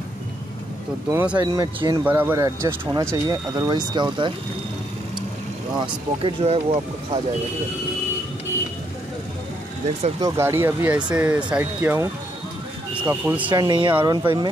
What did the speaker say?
तो दोनों साइड में चेन बराबर एडजस्ट होना चाहिए, अदरवाइज़ क्या होता है, हाँ स्पॉकेट जो है वो आपका खा जाएगा, ठीक है। देख सकते हो गाड़ी अभी ऐसे साइड किया हूँ, इसका फुल स्टैंड नहीं है R15 में।